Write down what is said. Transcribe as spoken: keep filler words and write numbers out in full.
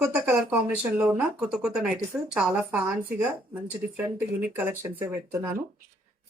కొత్త colour combination లో ఉన్న కొత్త కొత్త నైటీస్, చాలా ఫ్యాన్సీగా మంచి different unique collections పెడుతున్నాను.